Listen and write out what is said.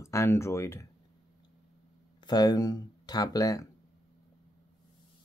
Android phone, tablet.